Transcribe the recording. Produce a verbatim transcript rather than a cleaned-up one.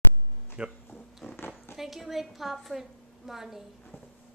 Yep. Thank you, Big Pop, for money.